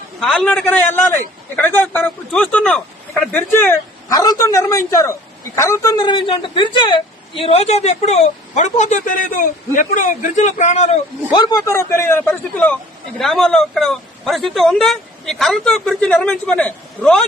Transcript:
కాలినడకనే వెళ్ళాలి. ఇక్కడ మనం ఇప్పుడు చూస్తున్నాం, ఇక్కడ బ్రిడ్జి కర్రలతో నిర్మించారు. ఈ కర్రలతో నిర్మించిన బ్రిడ్జి ఈ రోజు అది ఎప్పుడు పడిపోతుందో తెలియదు, ఎప్పుడు గిరిజనుల ప్రాణాలు కోల్పోతారో తెలియని పరిస్థితిలో ఈ గ్రామాల్లో ఇక్కడ పరిస్థితి ఉంది. ఈ కర్రలతో బ్రిడ్జి నిర్మించుకుని రోజు.